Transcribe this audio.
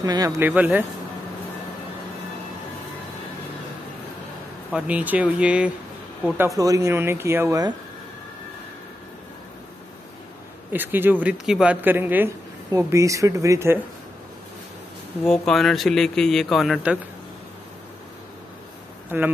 में अवेलेबल है। और नीचे ये कोटा फ्लोरिंग इन्होंने किया हुआ है। इसकी जो वृत्त की बात करेंगे वो 20 फीट वृत्त है, वो कॉर्नर से लेके ये कॉर्नर तक।